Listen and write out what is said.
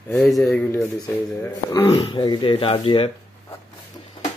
এই যে এগুলিও দিছে, এই যে এটা RDF।